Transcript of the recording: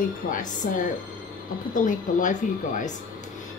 Price. So I'll put the link below for you guys.